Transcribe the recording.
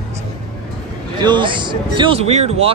Feels weird walking.